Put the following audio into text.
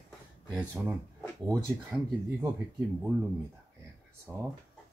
예, 저는 오직 한 길 이거밖에 모릅니다. 예, 그래서.